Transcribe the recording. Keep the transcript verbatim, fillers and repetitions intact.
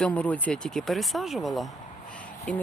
В цьому році я тільки пересаджувала. І не